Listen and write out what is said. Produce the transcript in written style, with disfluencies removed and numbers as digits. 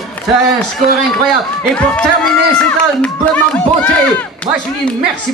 C'est un score incroyable. Et pour terminer cette album en beauté, moi je dis merci.